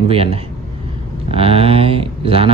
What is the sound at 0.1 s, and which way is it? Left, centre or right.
A man's voice, centre.